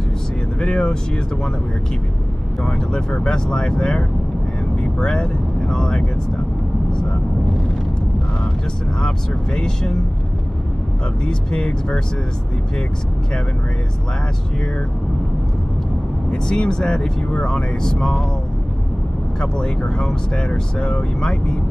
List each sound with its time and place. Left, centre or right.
0.6 s speech: centre
2.6 s speech: left
6.9 s vehicle: centre
9.0 s speech: centre
11.2 s speech: centre
16.3 s speech: centre
19.4 s speech: centre